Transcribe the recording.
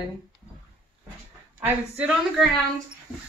I would sit on the ground.